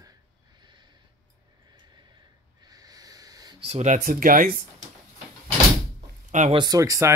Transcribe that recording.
So that's it, guys. I was so excited.